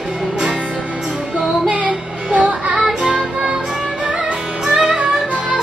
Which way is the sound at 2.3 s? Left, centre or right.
Right.